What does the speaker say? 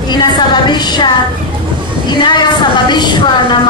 Inayosababishwa na.